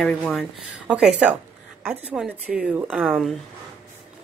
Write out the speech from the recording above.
Everyone. Okay, so I just wanted to